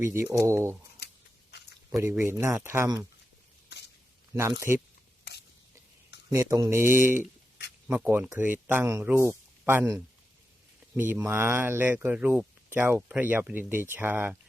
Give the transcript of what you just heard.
วิดีโอ บริเวณหน้าถ้ำ น้ำทิพย์ เนี่ยตรงนี้ เมื่อก่อนเคยตั้งรูปปั้น มีม้าและก็รูปเจ้าพระยาบดินทร์เดชา